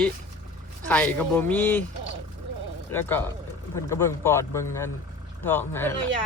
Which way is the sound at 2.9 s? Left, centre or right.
Centre.